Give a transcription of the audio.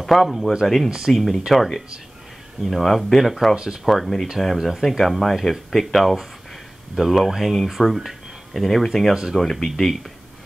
The problem was I didn't see many targets. You know, I've been across this park many times, and I think I might have picked off the low-hanging fruit, and then everything else is going to be deep.